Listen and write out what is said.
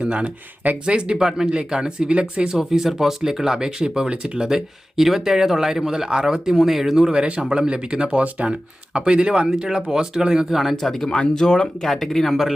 ാണ്. Excise ഡിപ്പാർട്ട്മെൻറ്റിലേക്കാണ് civil excise officer പോസ്റ്റിലേക്കുള്ള അപേക്ഷ ഇപ്പോൾ വിളിച്ചിട്ടുള്ളത്. 27,900 മുതൽ 63,700 വരെ ശമ്പളം ലഭിക്കുന്ന പോസ്റ്റാണ്. അപ്പോൾ ഇതിൽ വന്നിട്ടുള്ള പോസ്റ്റുകൾ നിങ്ങൾക്ക് കാണാൻ സാധിക്കും. അഞ്ചോളം കാറ്റഗറി നമ്പറിൽ.